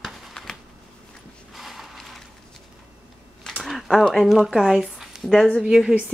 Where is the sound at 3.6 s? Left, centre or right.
Centre.